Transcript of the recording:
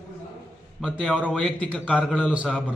ಮತ್ತು ಅವರ ವೈಯಕ್ತಿಕ ಕಾರ್ಗಳಲ್ಲೂ ಸಹ.